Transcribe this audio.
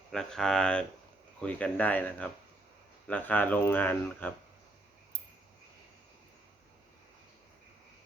ราคา คุยกันได้นะครับ ราคาโรงงานครับ